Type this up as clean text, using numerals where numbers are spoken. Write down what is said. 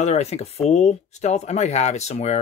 I think a full Stealth. I might have it somewhere.